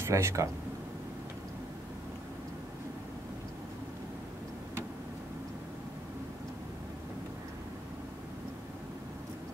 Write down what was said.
Flashcard.